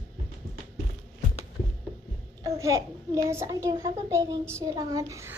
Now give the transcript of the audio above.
Okay, yes, I do have a bathing suit on.